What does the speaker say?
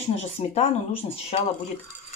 Конечно же, сметану нужно сначала будет